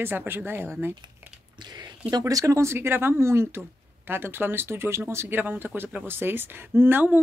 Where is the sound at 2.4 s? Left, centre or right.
Right.